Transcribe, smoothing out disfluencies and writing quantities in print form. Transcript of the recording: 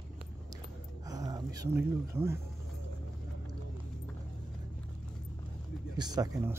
Ah, mi sono illuso, eh. Chissà che non